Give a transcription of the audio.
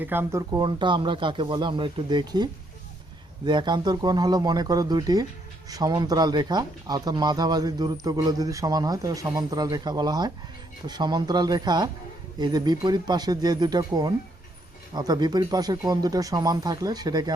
একান্তর কোণটা আমরা কাকে বলে আমরা একটু দেখি। যে একান্তর কোণ হলো মনে করো দুটি সমান্তরাল রেখা, অর্থাৎ মাঝামাঝি দূরত্বগুলো যদি সমান হয় তাহলে সমান্তরাল রেখা বলা হয়। তো সমান্তরাল রেখা এই যে বিপরীত পাশের যে দুটো কোণ, অর্থাৎ বিপরীত পাশের কোণ দুটো সমান থাকলে সেটাকে